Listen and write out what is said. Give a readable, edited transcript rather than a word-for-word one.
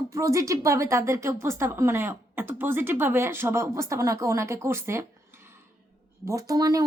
পজিটিভভাবে তাদেরকে উপস্থাপন, মানে এত পজিটিভভাবে সবাই উপস্থাপনা ওনাকে করছে। বর্তমানে।